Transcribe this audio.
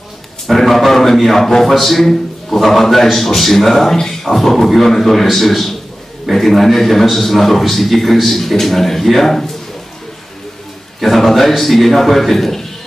Πρέπει να πάρουμε μια απόφαση που θα απαντάει στο σήμερα, αυτό που βιώνετε όλοι εσείς με την ανέχεια μέσα στην ανθρωπιστική κρίση και την ανεργία, και θα απαντάει στη γενιά που έρχεται.